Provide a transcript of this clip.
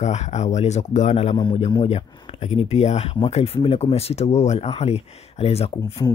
Waliweza kugawana alama moja moja, lakini pia mwaka 2016 wao Al Ahly aliweza kumfunga.